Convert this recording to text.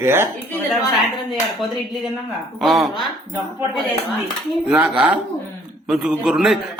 సాయంత్రం చేయాలి. పొద్దున ఇడ్లీ తిన్నాగా, దొక్క పొట్ట చేసింది. నాకా? మరి ఇంకో రెండు.